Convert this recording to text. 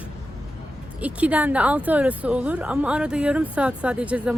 2'den de 6 arası olur ama arada yarım saat sadece zaman.